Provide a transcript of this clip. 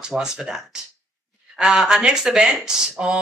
To us for that. Our next event.